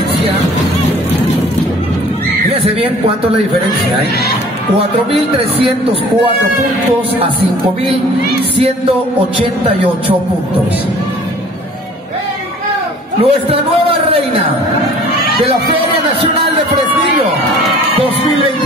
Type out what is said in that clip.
Fíjense bien cuánto es la diferencia, ¿eh? 4.304 puntos a 5.188 puntos. Nuestra nueva reina de la Feria Nacional de Fresnillo 2021.